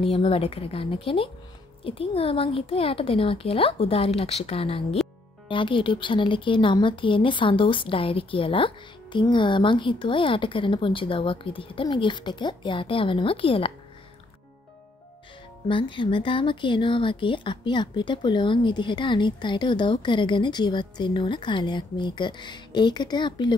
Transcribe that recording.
තනියම වැඩ කරගන්න කෙනෙක්. ඉතින් මං හිතුවා එයාට දෙනවා කියලා උදාරි ලක්ෂිකා නංගි. එයාගේ YouTube channel එකේ නම තියෙන්නේ සඳෝස් ඩයරි කියලා. ඉතින් මං හිතුවා එයාට කරන පුංචි උදව්වක් විදිහට මේ ගිෆ්ට් එක එයාට යවනවා කියලා. මං හැමදාම කියනවා වගේ අපි අපිට පුළුවන් විදිහට අනිත් අයට උදව් කරගෙන ජීවත් වෙන්න ඕන කාලයක් මේක. ඒකට අපි.